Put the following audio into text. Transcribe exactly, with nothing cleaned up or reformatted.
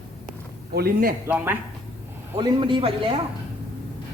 โอลินเนี่ย ลองไหม โอลินมันดีกว่าอยู่แล้ว